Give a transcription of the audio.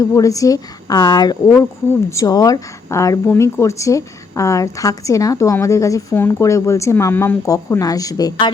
পড়েছে আর ওর খুব জ্বর আর বমি করছে আর থাকছে না। তো আমাদের কাছে ফোন করে বলছে মাম্মাম কখন আসবে। আর।